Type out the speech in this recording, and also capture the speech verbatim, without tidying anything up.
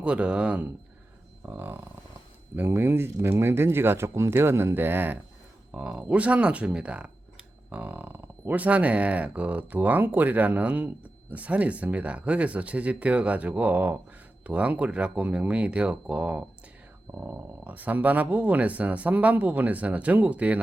은 어, 명명, 명명된 지가 조금 되었는데 어, 울산 난초입니다. 어, 울산에 그 두왕골이라는 산이 있습니다. 거기서 채집되어 가지고 두왕골이라고 명명이 되었고, 어, 산반화 부분에서는 산반 부분에서는 전국대회.